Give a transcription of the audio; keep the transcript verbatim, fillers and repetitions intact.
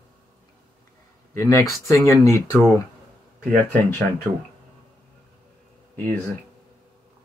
The next thing you need to pay attention to is